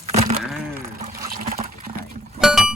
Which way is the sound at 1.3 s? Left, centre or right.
Right.